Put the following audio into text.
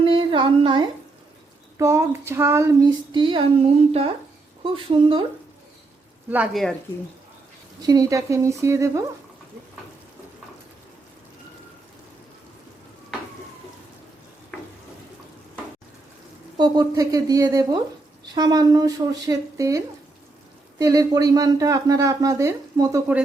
রান্নায় টক, ঝাল, মিষ্টি আর নুনটা খুব সুন্দর লাগে আর কি। চিনিটাকে মিশিয়ে দেব। ওপর থেকে দিয়ে দেব সামান্য সর্ষের তেল। তেলের পরিমাণটা আপনারা আপনাদের মতো করে।